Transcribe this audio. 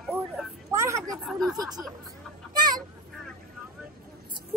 146 years. Then.